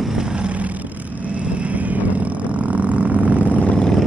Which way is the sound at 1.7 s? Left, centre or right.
Right.